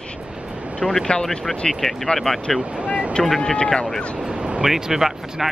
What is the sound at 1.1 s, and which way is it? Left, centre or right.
Speech, left.